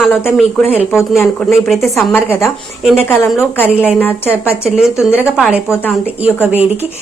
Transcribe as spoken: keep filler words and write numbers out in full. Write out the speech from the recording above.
అవుతాయి, మీకు కూడా హెల్ప్ అవుతుంది అనుకుంటున్నా. ఇప్పుడైతే సమ్మర్ కదా, ఎండాకాలంలో కర్రీలైనా పచ్చళ్ళు తొందరగా పాడైపోతూ ఉంటాయి ఈ యొక్క వేడికి.